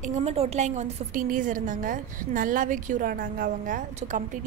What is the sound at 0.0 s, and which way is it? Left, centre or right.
A woman's voice, right.